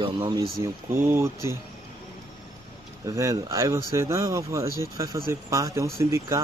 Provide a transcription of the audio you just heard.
O nomezinho CUT. Tá vendo? Aí você, não, a gente vai fazer parte, é um sindicato.